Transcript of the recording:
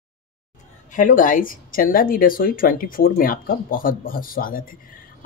Hello guys, चंदा दी रसोई 24 में आपका बहुत बहुत स्वागत है।